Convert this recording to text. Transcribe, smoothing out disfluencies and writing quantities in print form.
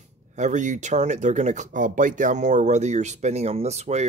However you turn it, they're going to bite down more whether you're spinning them this way